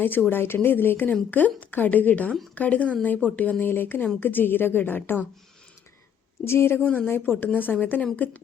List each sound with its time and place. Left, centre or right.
0.0 s speech: left
6.4 s a woman's voice: left
6.8 s speech: left